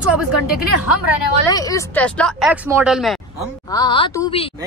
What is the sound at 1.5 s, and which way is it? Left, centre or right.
Speech, centre.